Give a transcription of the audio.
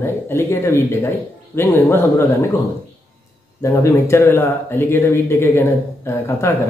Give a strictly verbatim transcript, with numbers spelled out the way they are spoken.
ඇලිගේටර් weed එකයි වෙන් වෙන්ව හඳුනාගන්නේ කොහොමද? දැන් අපි මෙච්චර වෙලා ඇලිගේටර් වීඩ් එක ගැන කතා කරා.